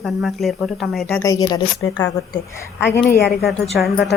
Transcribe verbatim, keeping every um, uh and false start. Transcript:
ಗಂಡು ಮಕ್ಕಳಿರ್ಬೋದು, ತಮ್ಮ ಎಡಗೈಗೆ ಧರಿಸಬೇಕಾಗುತ್ತೆ. ಹಾಗೆಯೇ ಯಾರಿಗಾದರೂ ಜಾಯಿನ್ ಬಟನ್.